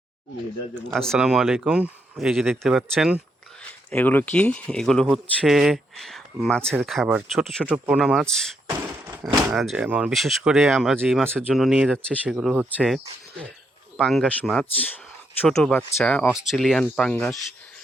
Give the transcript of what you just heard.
আসসালামু আলাইকুম। এই যে দেখতে পাচ্ছেন এগুলো কি? এগুলো হচ্ছে মাছের খাবার, ছোট ছোট পোনা মাছ। যেমন বিশেষ করে আমরা যে মাছের জন্য নিয়ে যাচ্ছি সেগুলো হচ্ছে পাঙ্গাস মাছ, ছোট বাচ্চা অস্ট্রেলিয়ান পাঙ্গাস।